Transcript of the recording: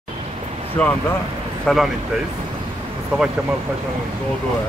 Şu anda Selanik'teyiz. Mustafa Kemal Paşa'nın doğduğu